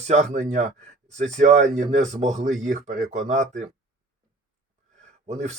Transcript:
Досягнення соціальні не змогли їх переконати. Вони